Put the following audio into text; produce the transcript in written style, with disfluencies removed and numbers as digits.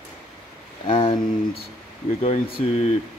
And we're going to